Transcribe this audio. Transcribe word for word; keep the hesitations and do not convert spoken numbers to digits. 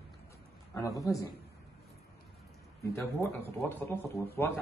انظفها زين. انتبهوا على الخطوات خطوة خطوة. خطوات.